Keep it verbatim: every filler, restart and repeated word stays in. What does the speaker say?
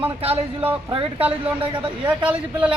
మన కాలేజీలో, ప్రైవేట్ కాలేజీలో ఉన్నాయి కదా, ఏ కాలేజీ పిల్లలు?